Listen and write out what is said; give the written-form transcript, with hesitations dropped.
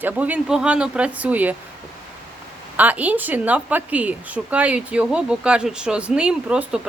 Або він погано працює. А інші навпаки шукають його, бо кажуть, що з ним просто.